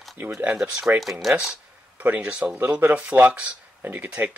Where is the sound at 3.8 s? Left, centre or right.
Right.